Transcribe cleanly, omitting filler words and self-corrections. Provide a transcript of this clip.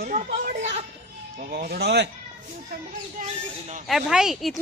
ए भाई।